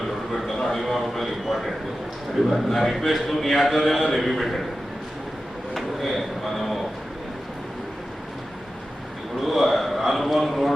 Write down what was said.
Road పెడతాను. అడవిమామిడిపల్లి important. నా request, మీ ఆధ్వర్యంలో రివ్యూ పెట్టండి. ఓకే, మనము ఇప్పుడు రానుబోన్ రోడ్.